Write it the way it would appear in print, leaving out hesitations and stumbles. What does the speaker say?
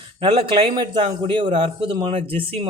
நல்ல கிளைமேட் தாங்கக்கூடிய ஒரு அற்புதமான ஜெஸ்ஸி.